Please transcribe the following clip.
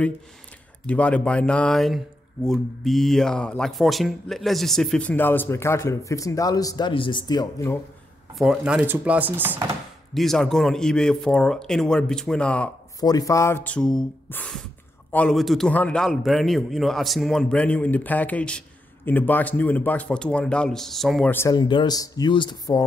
Divided by 9 will be like 14, let's just say $15 per calculator. $15, that is a steal, you know, for 92 pluses. These are going on eBay for anywhere between 45 to all the way to $200 brand new. You know, I've seen one brand new in the package, in the box, new in the box for $200. Somewhere selling theirs used for.